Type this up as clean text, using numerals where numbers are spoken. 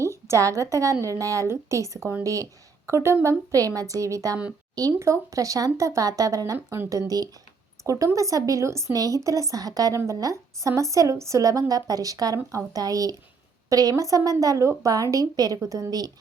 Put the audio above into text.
జాగ్రత్తగా నిర్ణయాలు తీసుకోండి. కుటుంబం, ప్రేమ జీవితం. ఇంట్లో ప్రశాంత వాతావరణం ఉంటుంది. కుటుంబ సభ్యులు, స్నేహితుల సహకారం వల్ల సమస్యలు సులభంగా పరిష్కారం అవుతాయి. ప్రేమ సంబంధాలు బాండింగ్ పెరుగుతుంది.